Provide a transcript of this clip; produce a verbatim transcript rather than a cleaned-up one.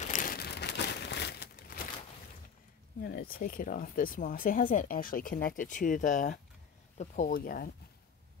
I'm gonna take it off this moss. It hasn't actually connected to the, the pole yet.